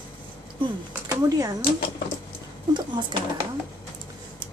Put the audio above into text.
Kemudian untuk maskara.